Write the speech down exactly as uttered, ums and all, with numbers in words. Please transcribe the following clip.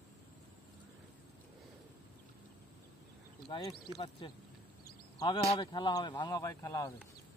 Guys কি পাচ্ছে? হবে হবে খেলা হবে, ভাঙা পায়ে খেলা হবে।